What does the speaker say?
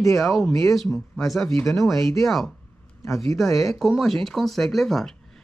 Ideal mesmo, mas a vida não é ideal. A vida é como a gente consegue levar.